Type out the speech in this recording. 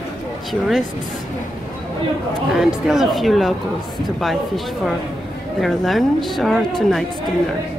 Tourists and still a few locals to buy fish for their lunch or tonight's dinner.